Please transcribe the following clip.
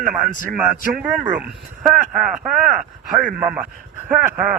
Naman si Machong Brum Brum. Ha ha ha! Hi mama! Ha ha.